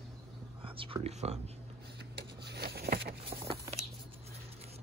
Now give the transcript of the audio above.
That's pretty fun.